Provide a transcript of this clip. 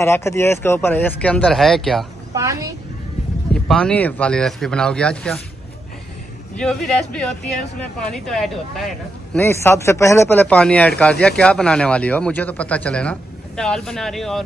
रख दिया इसके ऊपर, इसके अंदर है क्या? पानी। ये पानी वाली रेसिपी बनाओगी आज क्या? जो भी रेसिपी होती है उसमें पानी तो ऐड होता है ना। नहीं, सबसे पहले पहले पानी ऐड कर दिया, क्या बनाने वाली हो मुझे तो पता चले ना। दाल बना रही हूँ और।